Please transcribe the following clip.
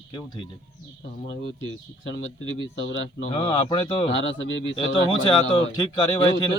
કેવું થઈ જાય? તો હમણાં એવું થયું, શિક્ષણ મંત્રી બી સૌરાષ્ટ્રનો હા, આપણે તો ધારાસભ્ય બી એ તો શું છે, આ તો ઠીક કાર્યવાહી.